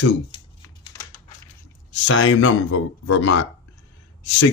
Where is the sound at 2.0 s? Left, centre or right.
Left.